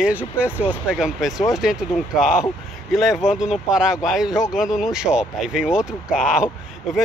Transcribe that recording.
Vejo pessoas pegando pessoas dentro de um carro e levando no Paraguai e jogando no shopping. Aí vem outro carro. Eu vejo.